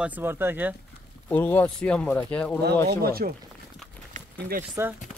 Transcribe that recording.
Urg'ochisi borda aka. Urg'ochisi ham bor aka, urg'ochi bor. Kimga chiqsa?